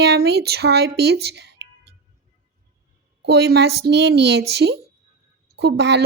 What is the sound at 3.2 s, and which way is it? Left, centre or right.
Speech, right.